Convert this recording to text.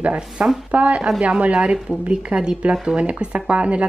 Diversa. Poi abbiamo la Repubblica di Platone, questa qua nella